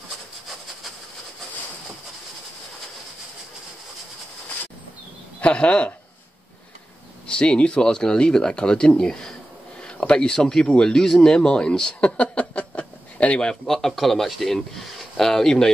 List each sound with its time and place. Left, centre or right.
5.4 s speech: left
7.2 s speech: left
12.2 s a sound: left
13.5 s speech: centre